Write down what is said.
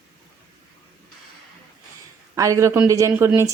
আরেক রকম ডিজাইন করে নিয়েছি।